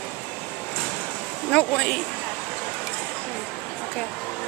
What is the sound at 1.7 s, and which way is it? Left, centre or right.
Speech, centre.